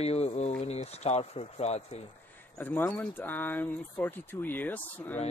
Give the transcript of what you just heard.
You when you start for karate? At the moment I'm 42 years.